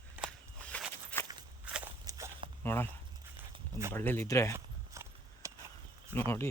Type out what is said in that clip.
ನೋಡೋಣ, ಒಂದು ಬಳ್ಳಿಲಿದ್ದರೆ ನೋಡಿ.